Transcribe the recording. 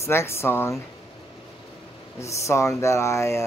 This next song is a song that I